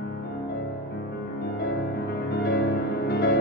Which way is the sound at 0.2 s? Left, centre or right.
Left.